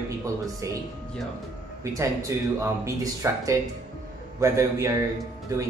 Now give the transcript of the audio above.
People will say. Yeah. We tend to be distracted, whether we are doing